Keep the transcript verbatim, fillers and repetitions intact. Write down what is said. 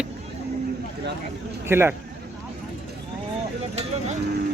खिलार.